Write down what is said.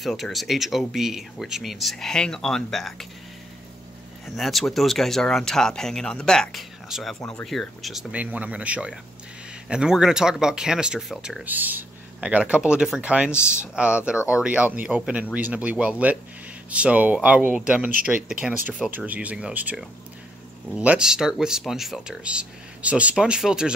Filters, HOB, which means hang on back. And that's what those guys are on top, hanging on the back. I also have one over here, which is the main one I'm going to show you. And then we're going to talk about canister filters. I got a couple of different kinds that are already out in the open and reasonably well lit. So I will demonstrate the canister filters using those two. Let's start with sponge filters. So sponge filters